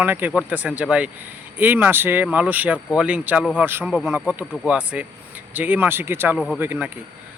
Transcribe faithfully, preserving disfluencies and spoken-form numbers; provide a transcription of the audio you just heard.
অনেকে করতেছেন যে ভাই, এই মাসে মালয়েশিয়ার কলিং চালু হওয়ার সম্ভাবনা কতটুকু আছে, যে এই মাসে কি চালু হবে কি নাকি?